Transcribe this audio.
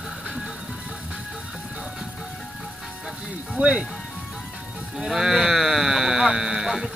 Kue. Kue.